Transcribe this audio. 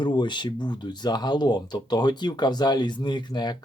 Гроші будуть загалом. Тобто готівка взагалі зникне як.